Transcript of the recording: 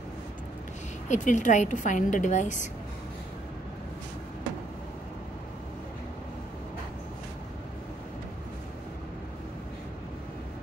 It will try to find the device.